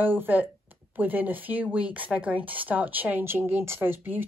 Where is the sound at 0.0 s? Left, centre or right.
Right.